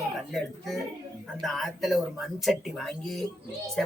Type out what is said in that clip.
கல் எடுத்து அந்த ஆத்துல ஒரு மண் சட்டி வாங்கி.